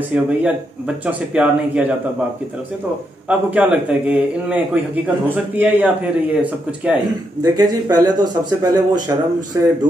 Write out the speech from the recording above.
हो गई या बच्चों से प्यार नहीं किया जाता बाप की तरफ से, तो आपको क्या लगता है कि इनमें कोई हकीकत हो सकती है या फिर ये सब कुछ क्या है? देखिए जी, पहले तो सबसे पहले वो शर्म से।